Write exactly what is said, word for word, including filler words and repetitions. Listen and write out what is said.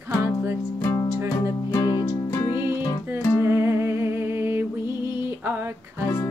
Conflict, turn the page, greet the day. We are cousins.